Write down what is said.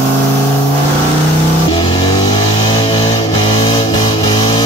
(no speech)